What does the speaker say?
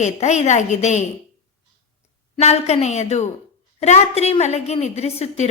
ಇದಾಗಿದೆ. ನಾಲ್ಕನೆಯದು, ರಾತ್ರಿ ಮಲಗಿ ನಿದ್ರಿಸುತ್ತಿರುವ.